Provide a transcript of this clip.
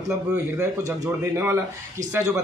मतलब हृदय को झकझोर देने वाला किस्सा जो।